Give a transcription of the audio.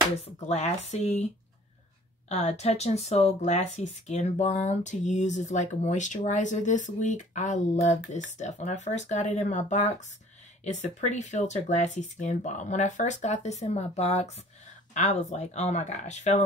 This glassy Touch in Sol Glassy Skin Balm to use as like a moisturizer this week. I love this stuff. When I first got it in my box, it's the Pretty Filter Glassy Skin Balm. When I first got this in my box, I was like, oh my gosh, fell in